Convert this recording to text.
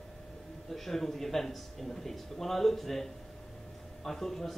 that showed all the events in the piece. But when I looked at it, I thought to myself,